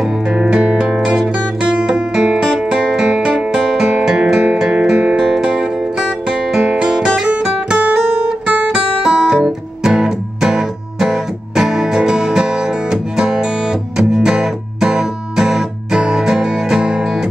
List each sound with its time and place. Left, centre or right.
0.3 s music: centre
7.8 s guitar: centre
8.6 s music: centre